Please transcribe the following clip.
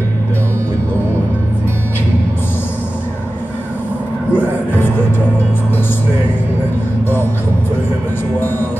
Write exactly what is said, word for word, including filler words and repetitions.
Down with the ones he keeps. And if the devil's listening, I'll come for him as well.